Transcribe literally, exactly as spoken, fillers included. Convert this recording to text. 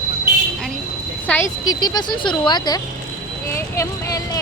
आणि साईज कितीपासून सुरुवात आहे? M L.